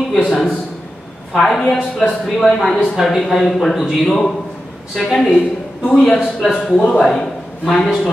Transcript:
Equations 5x plus 3y minus 35 equal to 0. Second is 2x plus 4y minus